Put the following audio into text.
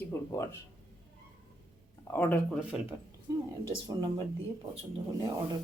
কী বলবো আর, অর্ডার করে ফেলবেন। হ্যাঁ, address phone number দিয়ে পছন্দ হলে অর্ডার।